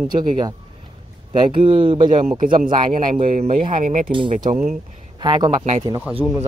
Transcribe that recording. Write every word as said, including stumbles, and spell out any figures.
Trước kia kìa. Đấy, cứ bây giờ một cái dầm dài như này mười mấy hai mươi mét thì mình phải chống hai con mặt này thì nó khỏi run con.